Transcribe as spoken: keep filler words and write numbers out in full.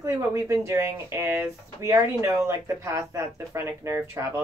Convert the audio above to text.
What we've been doing is we already know like the path that the phrenic nerve travels.